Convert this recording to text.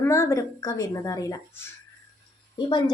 ഇവരൊക്കെ വരുന്നത് അറിയില്ല. ഈ.